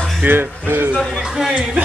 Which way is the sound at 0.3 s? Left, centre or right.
Right.